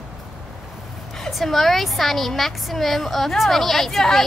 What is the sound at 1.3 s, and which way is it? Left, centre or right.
A woman's voice, centre.